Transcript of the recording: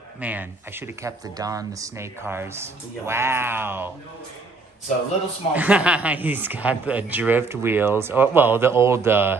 Man, I should have kept the Don the Snake cars. Yeah. Wow. So little small. He's got the drift wheels. Or, well, the old.